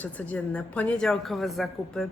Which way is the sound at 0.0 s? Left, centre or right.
Centre.